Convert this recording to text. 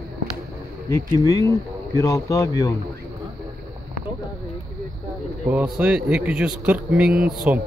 2000, 1.6 объем. Баасы 240 000 сом.